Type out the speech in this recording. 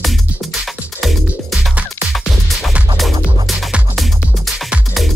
(no speech)